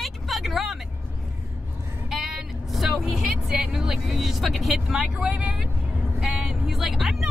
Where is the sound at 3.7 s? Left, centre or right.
Centre.